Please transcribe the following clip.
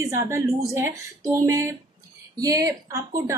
ज़्यादा लूज़ है, तो मैं ये आपको।